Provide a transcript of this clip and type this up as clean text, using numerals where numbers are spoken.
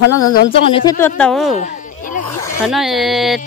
Nó giống giống như thế tôi tàu. Nó.